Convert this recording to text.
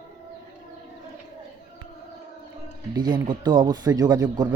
Design করতেও অবশ্যই যোগাযোগ করবেন।